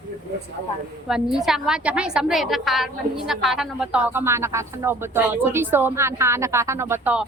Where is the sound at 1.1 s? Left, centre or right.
Centre.